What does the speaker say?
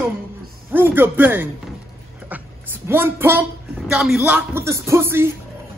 Ruger bang. One pump got me locked with this pussy.